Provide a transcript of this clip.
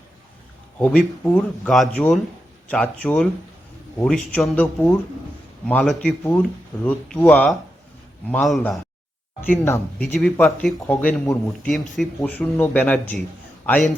Habibpur, Gazole, Chanchal, Harishchandrapur, Malatipur, Ratua, Malda. প্রার্থীর নাম: BJP প্রার্থী খগেন মুর্মু, টিএমসি প্রসন্ন ব্যানার্জি, আইএন।